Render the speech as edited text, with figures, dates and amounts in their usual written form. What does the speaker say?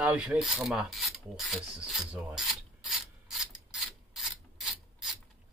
Da habe ich mir extra mal Hochfestes besorgt.